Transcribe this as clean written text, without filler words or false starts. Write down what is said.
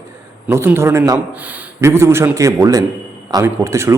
নতুন ধরনের নাম। বিভূতিভূষণকে বললেন, আমি পড়তে শুরু।